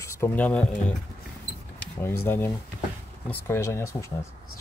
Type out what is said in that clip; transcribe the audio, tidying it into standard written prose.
Wspomniane, moim zdaniem, no skojarzenia słuszne.